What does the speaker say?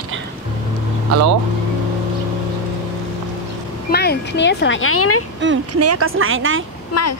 អាឡូ ម៉ៅគ្នាស្រឡាញ់ឯងណា។ គ្នាក៏ស្រឡាញ់ឯងដែរ។ ម៉ៅ។